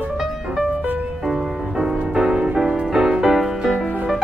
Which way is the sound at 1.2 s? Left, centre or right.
Centre.